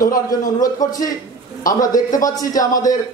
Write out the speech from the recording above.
ধরার জন্য অনুরোধ করছি। আমরা দেখতে পাচ্ছি যে আমাদের।